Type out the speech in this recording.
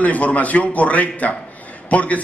La información correcta, porque